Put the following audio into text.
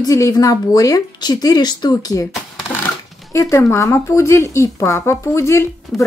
Пуделей в наборе 4 штуки. Это мама пудель и папа пудель,